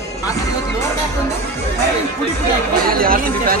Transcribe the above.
ಇವತ್ತು lower back ಒಂದು. RCB.